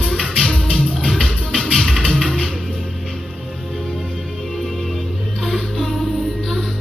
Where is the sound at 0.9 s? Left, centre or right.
Centre.